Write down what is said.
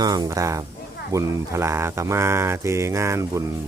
น้องครับ บุญผลาก็มาที่งานบุญ